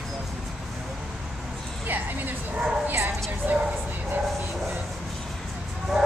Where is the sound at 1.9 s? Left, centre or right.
Right.